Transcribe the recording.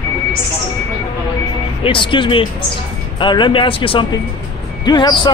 Excuse me, let me ask you something. Do you have some